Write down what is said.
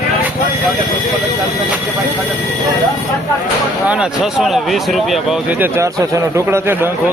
આના 620 રૂપિયા ભાવ છે. 406 નો ટુકડા છે, ડંખ.